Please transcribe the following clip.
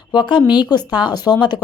ఒక మీకు స్తోమత.